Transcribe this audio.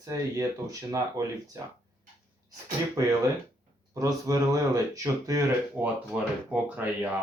Це є товщина олівця. Скріпили, просверлили 4 отвори по краям.